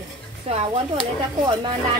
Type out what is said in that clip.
So I want to let her call me and.